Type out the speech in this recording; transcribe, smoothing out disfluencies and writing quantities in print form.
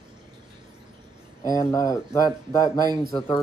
And that means that they're